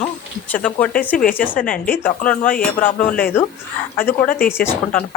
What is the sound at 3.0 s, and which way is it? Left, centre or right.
Speech, left.